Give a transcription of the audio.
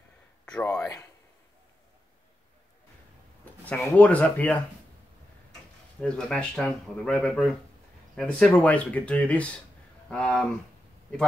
Dry. So my water's up here. There's my mash tun or the Robobrew. Now there's several ways we could do this. If I